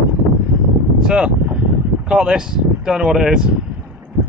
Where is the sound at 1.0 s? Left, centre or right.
Centre.